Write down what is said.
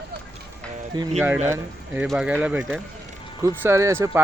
Theme garden हे बघायला भेटेल. खूप सारे असे.